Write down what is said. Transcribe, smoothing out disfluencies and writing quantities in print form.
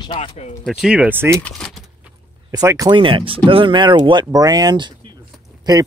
They're Tevas, see? It's like Kleenex. It doesn't matter what brand paper.